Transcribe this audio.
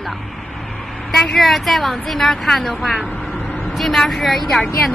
的。但是再往这面看的话，这面是一点电。